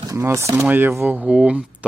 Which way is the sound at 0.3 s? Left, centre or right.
Right.